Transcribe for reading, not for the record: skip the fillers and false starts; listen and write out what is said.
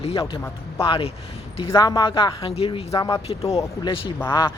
၄ယောက်ထဲမှာသူပါတယ်။ဒီကစားသမားက Hungary ကစားသမားဖြစ်တော့အခုလက်ရှိမှာ